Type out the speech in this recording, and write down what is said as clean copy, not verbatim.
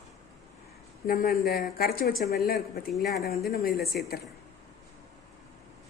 நம்ம இந்த கரைச்சி வச்ச வெல்லம் இருக்குது பார்த்தீங்களா, அதை வந்து நம்ம இதில் சேர்த்துடலாம்.